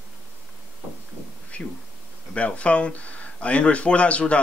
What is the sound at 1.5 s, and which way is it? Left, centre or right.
Speech, left.